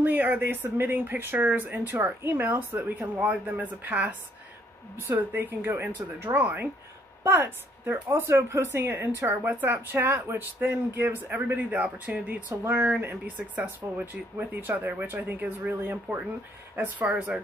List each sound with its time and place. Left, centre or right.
0.0 s speech: right
3.0 s speech: right
5.3 s a woman's voice: right
13.4 s speech: centre
13.9 s speech: right
16.7 s speech: centre